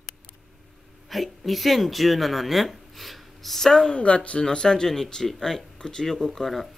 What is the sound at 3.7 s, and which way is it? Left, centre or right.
Speech, centre.